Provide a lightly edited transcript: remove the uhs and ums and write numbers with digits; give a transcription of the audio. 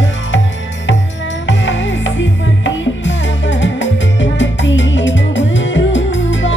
Lama semakin lama hatimu berubah.